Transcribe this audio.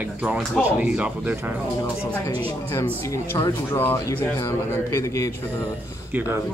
Draw into what you need off of their turn. You can also pay him. You can charge and draw using him, and then pay the gauge for the Gear.